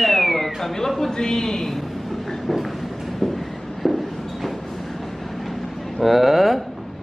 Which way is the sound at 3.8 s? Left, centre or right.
Centre.